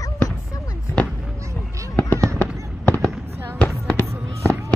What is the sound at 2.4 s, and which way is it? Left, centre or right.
Fireworks, centre.